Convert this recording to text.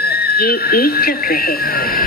ये एक चक्र है।